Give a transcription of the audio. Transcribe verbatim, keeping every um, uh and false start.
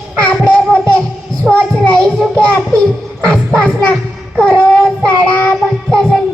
આપણે પોતે સ્વચ્છ રહીશું કે આપણી આસપાસના ઘરો, શાળા, બસ સ્ટેશન.